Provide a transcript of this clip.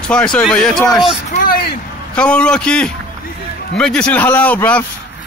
Twice over, yeah, twice. Come on, Rocky. Make this in halal, bruv.